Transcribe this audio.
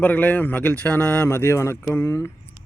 நண்பர்களே, மகிழ்ச்சியான மதிய வணக்கம்.